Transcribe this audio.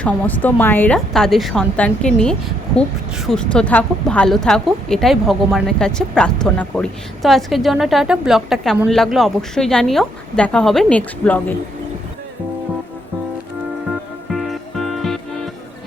সমস্ত মায়েরা তাদের সন্তানকে নিয়ে খুব সুস্থ থাকুক, ভালো থাকুক, এটাই ভগবানের কাছে প্রার্থনা করি। তো আজকের জন্য টাটা। ব্লগটা কেমন লাগলো অবশ্যই জানিও। দেখা হবে নেক্সট ব্লগে।